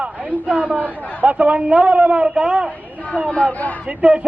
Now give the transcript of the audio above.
ಬಸವಣ್ಣವರ ಮಾರ್ಗ, ಸಿದ್ದೇಶ್ವರ.